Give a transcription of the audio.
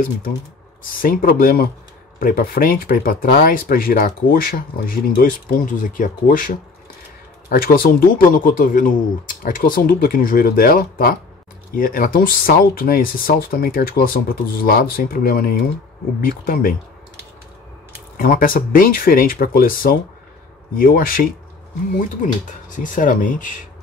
Então, sem problema para ir para frente, para ir para trás, para girar a coxa. Ela gira em dois pontos aqui a coxa. Articulação dupla no cotovelo, articulação dupla aqui no joelho dela, tá? E ela tem um salto, né? Esse salto também tem articulação para todos os lados, sem problema nenhum. O bico também. É uma peça bem diferente para a coleção e eu achei muito bonita, sinceramente.